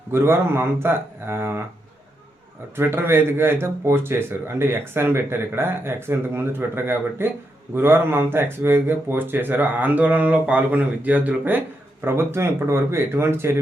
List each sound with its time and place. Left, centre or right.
0.1 s speech: right
2.7 s speech: right
12.0 s speech: right